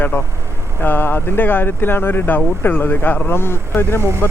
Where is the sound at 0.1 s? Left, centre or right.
Left.